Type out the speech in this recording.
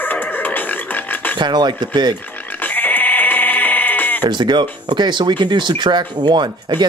Kind of like the pig. There's the goat. Okay, so we can do subtract 1. Again,